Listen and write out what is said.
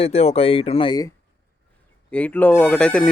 అయితే ఒక 8 ఉన్నాయి. 8లో ఒకటైతే.